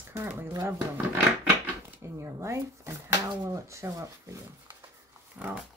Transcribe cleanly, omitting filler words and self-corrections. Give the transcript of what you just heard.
Currently leveling up in your life, and how will it show up for you? Well,